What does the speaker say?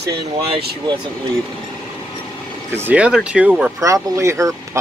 Understand why she wasn't leaving. Because the other two were probably her.